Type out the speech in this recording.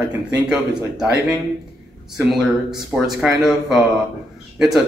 I can think of is like diving, similar sports kind of. It's a